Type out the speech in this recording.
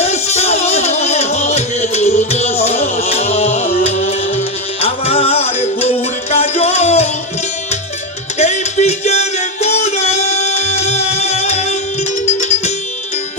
হবে দুর্দশা। আমার গৌর কাজ এই বীজের গোড়া।